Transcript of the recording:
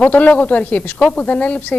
Από το λόγο του Αρχιεπισκόπου δεν έλειψε.